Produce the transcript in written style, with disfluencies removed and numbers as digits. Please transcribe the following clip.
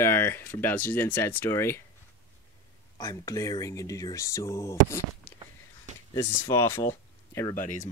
Are from Bowser's Inside Story. I'm glaring into your soul. This is Fawful. Everybody's